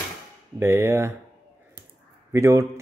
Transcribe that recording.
Để video.